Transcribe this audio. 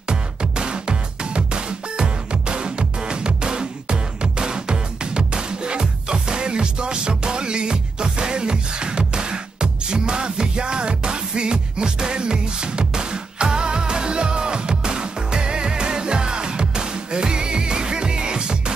Το θέλεις τόσο πολύ, το θέλεις. Σημάδι για επαφή μου στέλνεις. Άλλο ένα ρίχνεις.